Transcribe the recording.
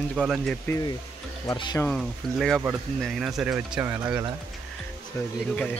దర్శించుకోవాలని చెప్పి వర్షం ఫుల్గా పడుతుంది, అయినా సరే వచ్చాం ఎలాగలా. సో ఇది ఇంకా.